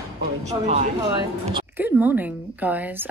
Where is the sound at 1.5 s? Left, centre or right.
Centre.